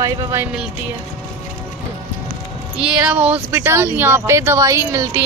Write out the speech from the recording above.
दवाई ववाई मिलती है। ये रहा वो हॉस्पिटल, यहाँ पे दवाई मिलती है।